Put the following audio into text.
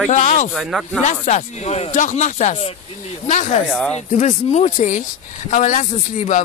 Hör auf. Lass das. Doch, mach das. Mach es. Du bist mutig, aber lass es lieber.